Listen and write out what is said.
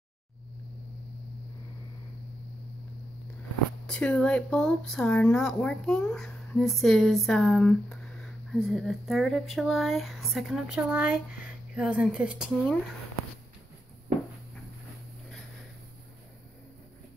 Two light bulbs are not working. This is, is it the 3rd of July, 2nd of July, 2015.